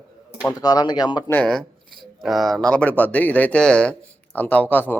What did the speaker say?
కొంతకాలానికి ఎమ్మటనే నలబడిపోద్ది. ఇదైతే అంత అవకాశం.